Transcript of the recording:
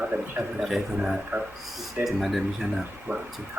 ใช้ Smart Dimension นะครับ